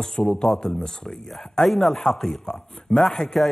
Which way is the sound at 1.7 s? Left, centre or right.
Centre.